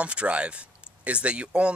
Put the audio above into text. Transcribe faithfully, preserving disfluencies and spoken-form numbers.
Drive is that you only